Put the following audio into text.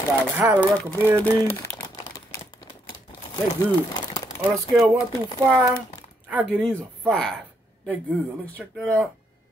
I highly recommend these. They good. On a scale 1 through 5, I get these a 5. They good. Let's check that out.